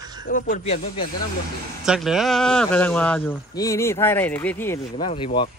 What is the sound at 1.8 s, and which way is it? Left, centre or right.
A man's voice, centre.